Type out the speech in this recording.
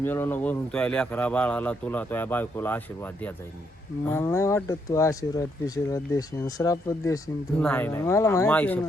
मेलो ना वरून तुझ्या लेकरा बाळाला, तुला, तुझ्या बायकोला आशीर्वाद द्या जाईन मी. मला नाही वाटत तू आशीर्वाद पिशीर्वाद देशील, श्रापच देशील तू. नाही नाही. मला माहिती आहे ना.